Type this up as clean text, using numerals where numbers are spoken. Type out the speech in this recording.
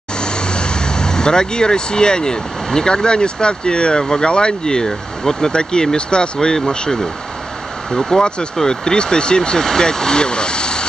Дорогие россияне, никогда не ставьте в Голландии вот на такие места свои машины. Эвакуация стоит 375 евро.